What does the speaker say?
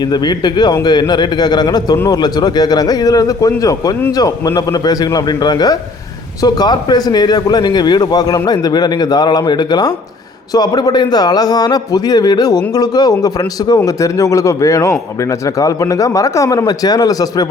இந்த வீட்டுக்கு அவங்க என்ன ரேட்டு கேட்குறாங்கன்னா 90 லட்ச ரூபா கேட்குறாங்க. இதுலேருந்து கொஞ்சம் கொஞ்சம் முன்ன பின்ன பேசிக்கலாம் அப்படின்றாங்க. ஸோ கார்ப்பரேஷன் ஏரியாக்குள்ளே நீங்கள் வீடு பார்க்கணும்னா இந்த வீடை நீங்கள் தாராளமாக எடுக்கலாம். ஸோ அப்படிப்பட்ட இந்த அழகான புதிய வீடு உங்களுக்கோ உங்கள் ஃப்ரெண்ட்ஸுக்கோ உங்கள் தெரிஞ்சவங்களுக்கோ வேணும் அப்படின்னாச்சுன்னா கால் பண்ணுங்கள். மறக்காமல் நம்ம சேனலை சப்ஸ்கிரைப்.